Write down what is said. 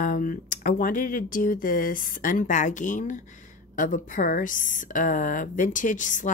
I wanted to do this unbagging of a purse, vintage